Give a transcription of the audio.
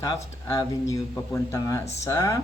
Taft Avenue papunta nga sa